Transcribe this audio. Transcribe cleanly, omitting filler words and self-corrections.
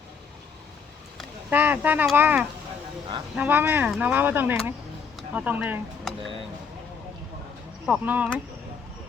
ถ้านาว่า ฮะ นาว่าไหมอะนาว่าว่าทองแดงไหมเอาทองแดง แดง ตอกนอไหม